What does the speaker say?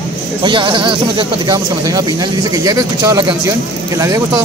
Oye, hace unos días platicábamos con la señora Pinal y dice que ya había escuchado la canción, que le había gustado.